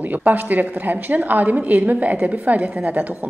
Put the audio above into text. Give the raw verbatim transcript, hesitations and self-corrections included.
Baş direktor həmçinin alimin elmi və ədəbi fəaliyyətinə də toxunub.